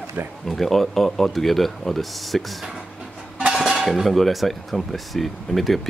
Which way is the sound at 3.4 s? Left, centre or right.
Centre.